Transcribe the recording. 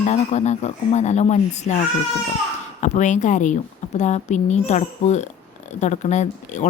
വേണ്ടാന്നൊക്കെ പറഞ്ഞാൽ നോക്കുമ്പോൾ നല്ല മനസ്സിലാവും കേട്ടോ. അപ്പോൾ വേഗം കരയും. അപ്പോൾ ഇതാ പിന്നെയും തുടക്കണ.